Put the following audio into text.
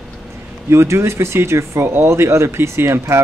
You will do this procedure for all the other PCM power